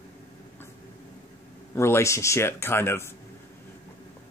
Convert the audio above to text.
relationship kind of.